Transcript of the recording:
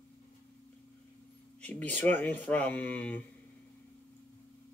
She'd be sweating from.